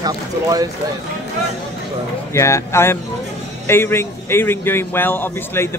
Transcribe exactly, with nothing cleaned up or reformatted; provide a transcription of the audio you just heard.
Capitalised it. So. Yeah, um, Ealing, Ealing doing well. Obviously, the